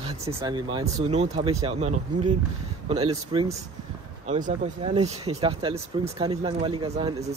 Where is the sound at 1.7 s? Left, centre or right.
Right.